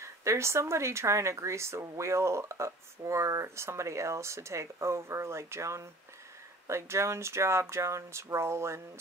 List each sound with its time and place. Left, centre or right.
0.0 s speech: right